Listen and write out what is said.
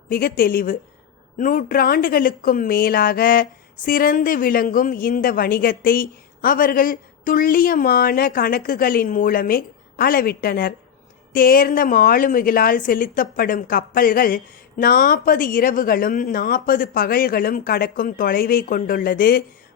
மிக தெளிவு. நூற்றாண்டுகளுக்கும் மேலாக சிறந்து விளங்கும் இந்த வணிகத்தை அவர்கள் துல்லியமான கணக்குகளின் மூலமே அளவிட்டனர். தேர்ந்த மாலுமிகளால் செலுத்தப்படும் கப்பல்கள் 40 இரவுகளும் 40 பகல்களும் கடக்கும் தொலைவை கொண்டுள்ளது.